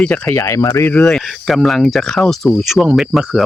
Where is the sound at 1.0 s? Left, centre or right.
Centre.